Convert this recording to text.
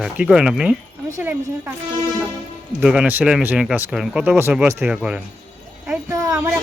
কি করেন আপনি? আমি সেলাই মেশিনের কাজ করি দোকানে। দোকানে সেলাই মেশিনের কাজ করেন। কত বছর বয়স থেকে করেন? এই তো আমার।